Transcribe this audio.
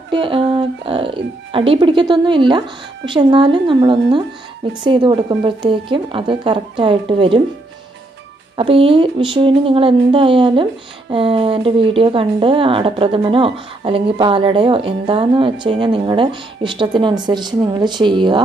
അടി പിടിക്കത്തൊന്നുമില്ല, പക്ഷെ എന്നാലും നമ്മളൊന്ന് മിക്സ് ചെയ്ത് കൊടുക്കുമ്പോഴത്തേക്കും അത് കറക്റ്റായിട്ട് വരും. അപ്പോൾ ഈ വിഷുവിന് നിങ്ങൾ എന്തായാലും എൻ്റെ വീഡിയോ കണ്ട് അടപ്രഥമനോ അല്ലെങ്കിൽ പാലടയോ എന്താണെന്ന് വെച്ച് കഴിഞ്ഞാൽ നിങ്ങളുടെ ഇഷ്ടത്തിനനുസരിച്ച് നിങ്ങൾ ചെയ്യുക.